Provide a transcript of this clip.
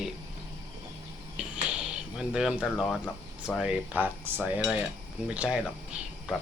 เหมือนเดิมตลอดหรอกใส่ผักใส่อะไรอ่ะมันไม่ใช่หรอกปรับ